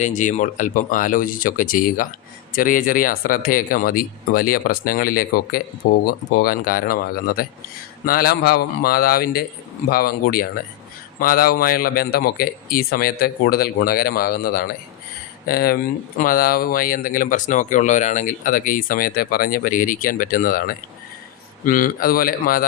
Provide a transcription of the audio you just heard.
ചെയ്യുമ്പോൾ അല്പം ആലോചിച്ചൊക്കെ ചെയ്യുക. ചെറിയ ചെറിയ അശ്രദ്ധയൊക്കെ മതി വലിയ പ്രശ്നങ്ങളിലേക്കൊക്കെ പോകാൻ കാരണമാകുന്നത്. നാലാം ഭാവം മാതാവിന്റെ ഭാവം കൂടിയാണ്. മാതാവുമായുള്ള ബന്ധമൊക്കെ ഈ സമയത്ത് കൂടുതൽ ഗുണകരമാകുന്നതാണ്. മാതാവുമായി എന്തെങ്കിലും പ്രശ്നമൊക്കെ ഉള്ളവരാണെങ്കിൽ അതൊക്കെ ഈ സമയത്ത് പറഞ്ഞ് പരിഹരിക്കാൻ പറ്റുന്നതാണ്. അതുപോലെ.